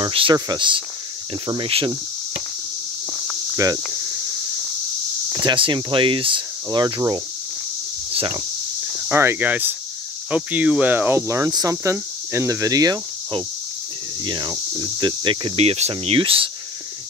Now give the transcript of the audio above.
Surface information. But potassium plays a large role. So, all right, guys. Hope you all learned something in the video. Hope, you know, that it could be of some use.